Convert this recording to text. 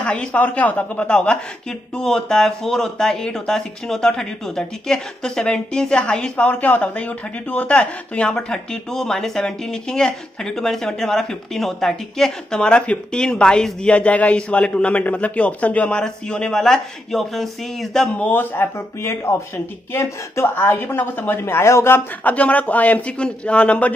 Highest power क्या होता है आपको पता होगा कि 2 होता है, 4 होता है, 8 होता है, 16 होता है और 32 होता है, ठीक है। तो 17 से हाईएस्ट पावर क्या होता है बताइए, वो 32 होता है। तो यहाँ पर 32 माइनस 17 लिखेंगे, 32 माइनस 17 हमारा 15 होता है, ठीक है। तो हमारा 15 22 दिया जाएगा इस वाले टूर्नामेंट में, मतलब कि ऑप्शन जो हमारा सी होने वाला है, ये option C is the most appropriate option, ठीक है। तो आइए आपको समझ में आया होगा। अब जो हमारा एमसीक्यू नंबर।